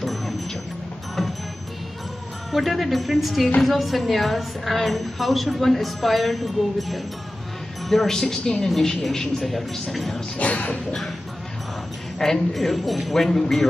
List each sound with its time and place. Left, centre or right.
0.0 s music: centre
2.5 s a woman's voice: centre
8.1 s a woman's voice: centre
10.3 s jingle bell: left
12.2 s a woman's voice: centre
13.1 s speech: centre